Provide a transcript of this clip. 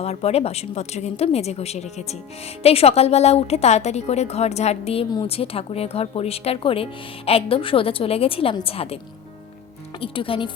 পরে বাসনপত্র কিন্তু মেজে ঘষে রেখেছি। তাই সকালবেলা উঠে তাড়াতাড়ি করে ঘর ঝাড় দিয়ে মুছে ঠাকুরের ঘর পরিষ্কার করে একদম সোজা চলে গেছিলাম ছাদে। একটুখানি।